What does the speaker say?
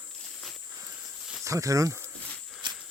상태는.